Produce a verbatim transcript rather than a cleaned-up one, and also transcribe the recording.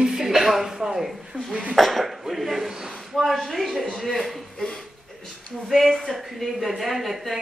Wi-Fi. Wi-Fi. trois G, je, je, je pouvais circuler dedans le temps.